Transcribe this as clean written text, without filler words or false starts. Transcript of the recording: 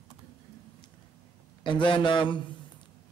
And then